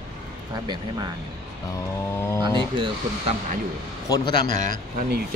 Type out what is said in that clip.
พระแบ่งให้มาไง อ๋อ อันนี้คือคนตามหาอยู่ คนเขาตามหา ท่านมีอยู่